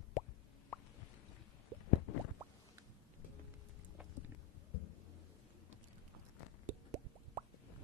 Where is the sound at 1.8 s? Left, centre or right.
Left.